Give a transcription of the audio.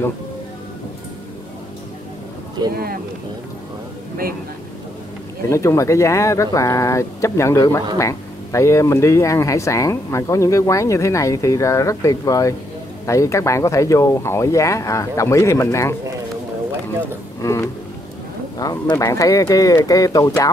Luôn. Thì nói chung là cái giá rất là chấp nhận được mà các bạn. Tại mình đi ăn hải sản mà có những cái quán như thế này thì rất tuyệt vời. Tại các bạn có thể vô hỏi giá, đồng ý thì mình ăn. Đó, mấy bạn thấy cái tô cháo.